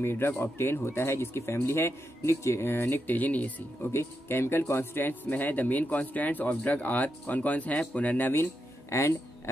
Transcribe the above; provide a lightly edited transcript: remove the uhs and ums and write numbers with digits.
Drug obtain होता है, जिसकी फैमिली है निक्टेजिनेसी। Okay, chemical constituents में है the main constituents of drug are कौन कौन से हैं, पुनर्नविन एंड।